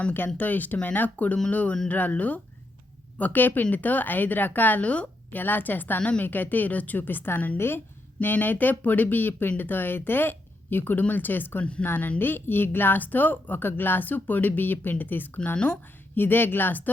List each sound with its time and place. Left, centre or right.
0.3 s speech: left
11.6 s speech: left
11.9 s speech: left